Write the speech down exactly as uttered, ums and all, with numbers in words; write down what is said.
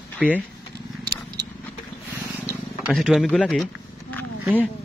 Piye? Masih dua minggu lagi? Eh.